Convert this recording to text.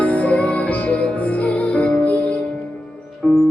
Все життя.